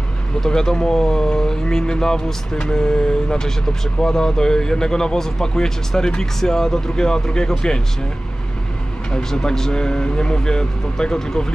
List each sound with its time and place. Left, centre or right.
0.4 s speech: centre
9.3 s speech: centre